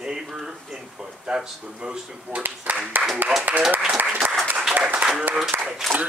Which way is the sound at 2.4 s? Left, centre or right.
Right.